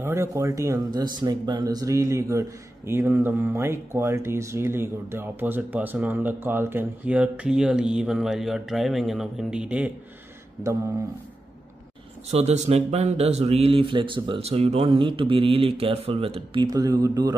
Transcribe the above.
Audio quality on this neckband is really good. Even the mic quality is really good. The opposite person on the call can hear clearly even while you are driving in a windy day. So this neckband is really flexible, so you don't need to be really careful with it. People who do